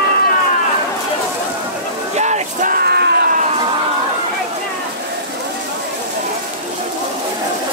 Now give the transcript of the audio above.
やれきた。